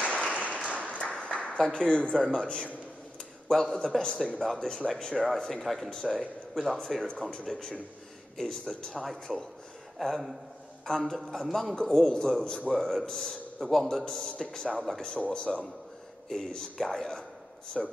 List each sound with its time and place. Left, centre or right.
0.0 s a sound: left
0.7 s applause: left
1.6 s a man's voice: centre
16.3 s speech: centre